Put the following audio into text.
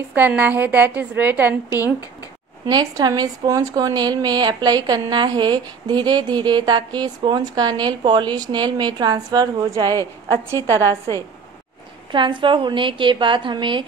करना है, that is red and pink. Next हमें स्पॉन्ज को नेल में अप्लाई करना है धीरे धीरे, ताकि स्पॉन्ज का nail polish nail में ट्रांसफ़र हो जाए अच्छी तरह से। ट्रांसफ़र होने के बाद हमें।